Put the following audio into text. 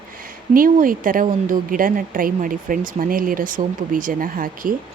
ನೀವು ಈ ಥರ ಒಂದು ಗಿಡನ ಟ್ರೈ ಮಾಡಿ ಫ್ರೆಂಡ್ಸ್, ಮನೆಯಲ್ಲಿರೋ ಸೋಂಪು ಬೀಜನ ಹಾಕಿ.